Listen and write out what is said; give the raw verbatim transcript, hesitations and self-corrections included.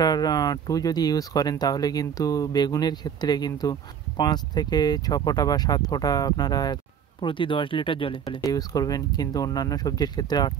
Two যদি use করেন তাহলে কিন্তু বেগুনের ক্ষেত্রে কিন্তু পাঁচ থেকে ছ ফোঁটা বা সাত ফোঁটা আপনারা প্রতি দশ লিটার জলে ইউজ করবেন, কিন্তু অন্যান্য সবজির ক্ষেত্রে আট।